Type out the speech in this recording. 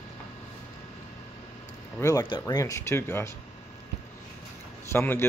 I really like that ranch too, guys. So I'm going to give